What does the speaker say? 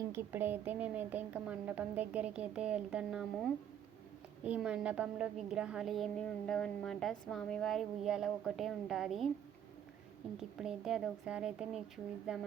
ఇంక ఇప్పుడైతే మేమైతే ఇంకా మండపం దగ్గరికి అయితే వెళ్తున్నాము. ఈ మండపంలో విగ్రహాలు ఏమీ ఉండవన్నమాట. స్వామివారి ఉయ్యాల ఒకటే ఉంటుంది. ఇంక ఇప్పుడైతే అది ఒకసారి అయితే మీకు చూపిద్దాం.